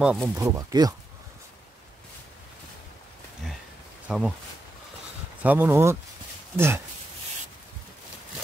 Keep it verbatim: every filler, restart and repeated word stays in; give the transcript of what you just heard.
한번 보러 갈게요. 예, 사모. 사모는 네.